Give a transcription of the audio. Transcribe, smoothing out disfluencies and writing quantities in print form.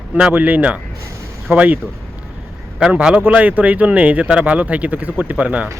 না বললেই না, সবাই ইতর। কারণ ভালোগুলা ইতর এই জন্যেই যে তারা ভালো থাকি তো কিছু করতে পারে না।